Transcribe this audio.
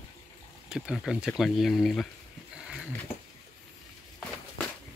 Kita akan cek lagi yang inilah.